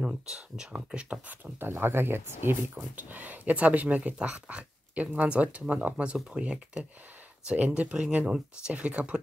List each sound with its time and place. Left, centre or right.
0.0 s speech: centre
1.4 s speech: right; by 9.2 s centre